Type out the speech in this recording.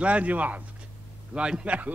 Glad you asked, because I know.